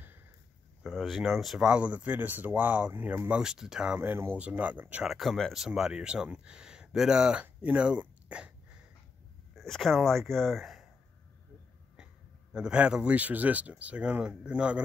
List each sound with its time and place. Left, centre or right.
0.8 s speech: centre
1.7 s speech: centre
4.0 s speech: right
5.0 s speech: centre
7.4 s a sound: centre
9.6 s speech: centre
12.5 s speech: centre